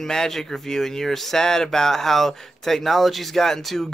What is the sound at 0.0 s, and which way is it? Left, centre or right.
Speech, centre.